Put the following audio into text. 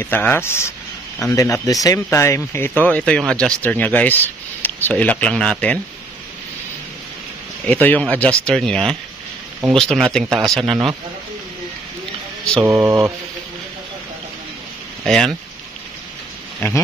Itaas. And then at the same time, ito yung adjuster niya, guys. So ilak lang natin. Ito yung adjuster niya. Kung gusto nating taasan, ano. So ayan.